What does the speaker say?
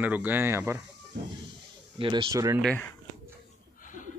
रुक गए हैं यहाँ पर। ये रेस्टोरेंट है।